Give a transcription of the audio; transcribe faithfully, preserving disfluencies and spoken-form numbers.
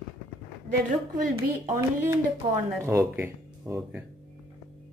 The rook will be only in the corner. Okay, okay.